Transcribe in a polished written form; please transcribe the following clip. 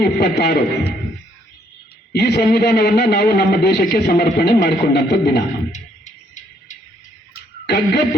26 ಈ ಸಂವಿಧಾನವನ್ನ ನಾವು ನಮ್ಮ ದೇಶಕ್ಕೆ ಸಮರ್ಪಣೆ ಮಾಡಿಕೊಂಡಂತ ದಿನ. ಕಗ್ಗಪ್ಪ.